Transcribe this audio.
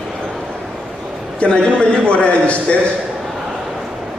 Και να γίνουμε λίγο ρεαλιστές.